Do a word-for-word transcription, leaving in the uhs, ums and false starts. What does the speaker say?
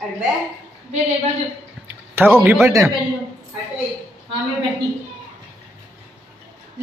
थाको gift है। हाँ मैं बैठी।